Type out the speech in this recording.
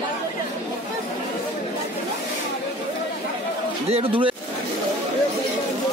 একটু দূরে।